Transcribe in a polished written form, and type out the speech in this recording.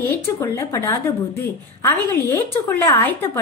ஏற்றுக்கொள்ளப்படாத போது அவைகள் ஏற்றுக்கொள்ள ஆயத்த.